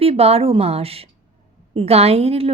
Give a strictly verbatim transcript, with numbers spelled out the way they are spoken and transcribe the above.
বারো মাস গাঁয়ের।